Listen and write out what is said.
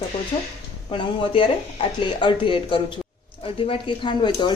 શકો છો, પણ હું અત્યારે આટલી અડધી એડ કરું છું. અડધી વાટકી ખાંડ હોય તો.